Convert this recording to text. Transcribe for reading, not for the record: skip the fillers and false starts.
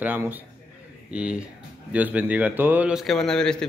Entramos y Dios bendiga a todos los que van a ver este.